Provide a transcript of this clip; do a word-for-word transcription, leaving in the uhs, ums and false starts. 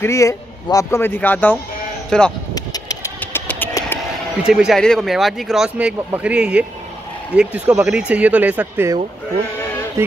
बकरी है, वो आपको मैं दिखाता हूँ। चलो, पीछे पीछे आ रही है। देखो, मेवाती क्रॉस में एक बकरी है ये। एक जिसको बकरी चाहिए तो ले सकते हैं वो वो ठीक।